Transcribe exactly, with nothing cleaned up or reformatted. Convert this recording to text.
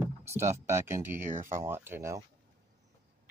stuff back into here if I want to now.